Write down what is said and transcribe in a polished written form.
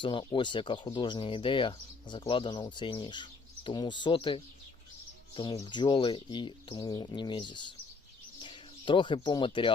Ось яка художня ідея закладена у цей ніж. Тому соти, тому бджоли і тому німезіс. Трохи по матеріалу.